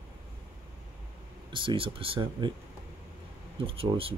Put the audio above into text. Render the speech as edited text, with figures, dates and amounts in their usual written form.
40%，喐咗少。